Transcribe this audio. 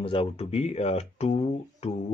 Out to be 2 2.